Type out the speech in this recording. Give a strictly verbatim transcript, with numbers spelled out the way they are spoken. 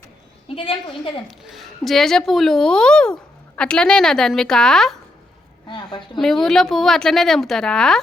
ఇంకా తెంపు, ఇంకా తెంపు. జేజ పూలు అట్లనేనా ధన్విక? ఫస్ట్. మీ ఊర్లో పువ్వు అట్లనే తెంపుతారా?